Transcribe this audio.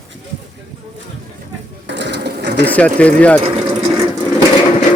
10-й ряд.